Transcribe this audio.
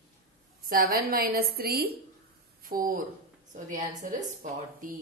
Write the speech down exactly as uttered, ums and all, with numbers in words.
Seven minus three, four. So the answer is forty.